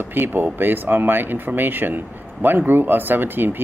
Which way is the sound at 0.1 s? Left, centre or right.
Right.